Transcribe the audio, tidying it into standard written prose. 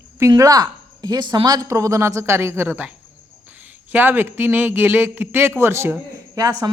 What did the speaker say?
पिंगळा हे समाज प्रबोधनाचं कार्य करत आहे. ह्या व्यक्तीने गेले कित्येक वर्ष ह्या.